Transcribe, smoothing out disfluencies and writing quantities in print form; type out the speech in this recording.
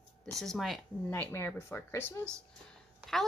This is my Nightmare Before Christmas palette.